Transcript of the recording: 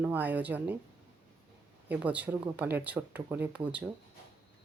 আয়োজনে এবছর গোপালের ছোট্ট করে পুজো।